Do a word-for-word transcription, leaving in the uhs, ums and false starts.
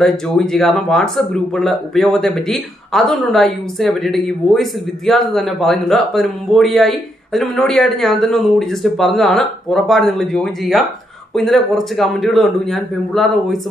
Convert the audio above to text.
Join ചെയ്യുക. കാരണം WhatsApp ഗ്രൂപ്പുകളുടെ ഉപയോഗത്തെ പറ്റി, അതുകൊണ്ടുണ്ടായ യൂസിനെ പറ്റിയിട്ട് ഈ വോയിസിൽ വിദ്യാർത്ഥി തന്നെ പറയുന്നുണ്ട്. അപ്പൊ അതിന് മുമ്പോടിയായി അതിന് മുന്നോടിയായിട്ട് ഞാൻ തന്നെ ഒന്നുകൂടി ജസ്റ്റ് പറഞ്ഞതാണ്. ഉറപ്പായിട്ട് നിങ്ങൾ ജോയിൻ ചെയ്യുക. അപ്പോൾ ഇന്നലെ കുറച്ച് കമന്റുകൾ കണ്ടു, ഞാൻ പെൺപിള്ളേരുടെ വോയിസ്.